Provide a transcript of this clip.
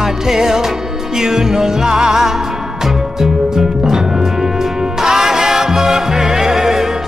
I tell you no lie. I have a hurt.